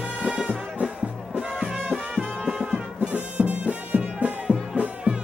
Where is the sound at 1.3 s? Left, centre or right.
Centre.